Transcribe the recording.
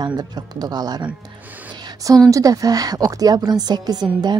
Dayandırırıq bu duaların. Sonuncu dəfə oktyabrın 8-də.